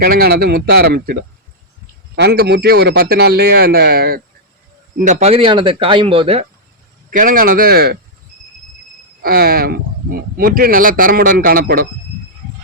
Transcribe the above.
கிழங்கானது முத்த ஆரம்பிச்சிடும். நன்கு முற்றி ஒரு 10 நாள்லேயே இந்த பகுதியானது காயும் போது கிழங்கானது முற்றி நல்லா தரமுடன் காணப்படும்.